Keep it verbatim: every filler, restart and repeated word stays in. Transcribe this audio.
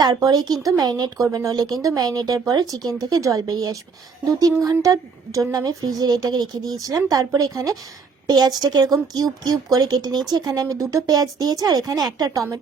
তারপরেই কিন্তু ম্যারিনেট করবে, নইলে কিন্তু ম্যারিনেটের পরে চিকেন থেকে জল বেরিয়ে আসবে। দু তিন ঘন্টার জন্য আমি ফ্রিজের এটাকে রেখে দিয়েছিলাম। তারপরে এখানে পেঁয়াজটাকে এরকম কিউব কিউব করে কেটে নিয়েছি। এখানে আমি দুটো পেঁয়াজ দিয়েছি আর এখানে একটা টমেটো।